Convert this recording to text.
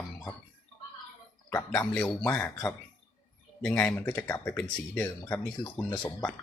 ำครับ กลับดำเร็วมากครับ ยังไงมันก็จะกลับไปเป็นสีเดิมครับ นี่คือคุณสมบัติ